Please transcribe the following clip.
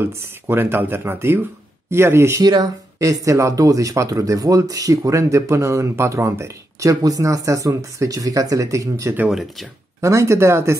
Curent alternativ, iar ieșirea este la 24 de volt și curent de până în 4 amperi. Cel puțin astea sunt specificațiile tehnice teoretice. Înainte de a testa